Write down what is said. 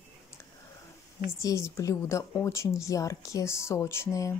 Здесь блюда очень яркие, сочные.